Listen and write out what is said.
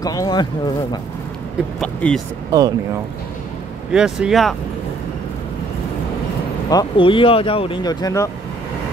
高安112年哦，1月11号，好，512加509千的。